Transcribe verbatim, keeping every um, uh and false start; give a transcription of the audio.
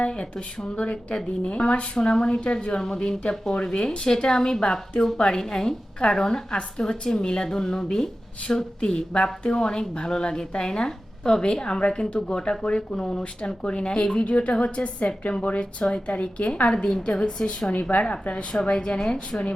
এত সুন্দর একটা দিনে আমার সোনামণিটার জন্মদিনটা পড়বে সেটা আমি ভাবতেও পারি নাই, কারণ আজকে হচ্ছে মিলাদুন নবী। সত্যি ভাবতেও অনেক ভালো লাগে, তাই না? তবে আমরা কিন্তু গোটা করে কোনো অনুষ্ঠান করি না। এই ভিডিওটা হচ্ছে সেপ্টেম্বরের ছয় তারিখে, আর দিনটা হচ্ছে শনিবার। আপনারা সবাই জানেন শনিবার।